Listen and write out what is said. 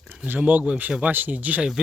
Że mogłem się właśnie dzisiaj.